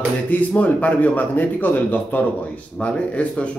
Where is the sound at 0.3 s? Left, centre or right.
Left.